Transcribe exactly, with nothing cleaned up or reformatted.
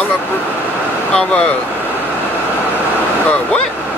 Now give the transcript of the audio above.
I'm a, I'm a, uh, what?